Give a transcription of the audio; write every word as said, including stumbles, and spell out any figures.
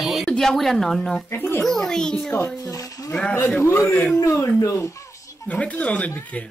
Di auguri a nonno. Auguri nonno. Grazie, amore. Nonno. No, mettitelo nel bicchiere.